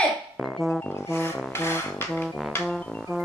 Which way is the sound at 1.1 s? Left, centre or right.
Left.